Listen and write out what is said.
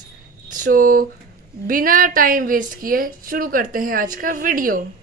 सो बिना time waste किए शुरू करते हैं आज का वीडियो।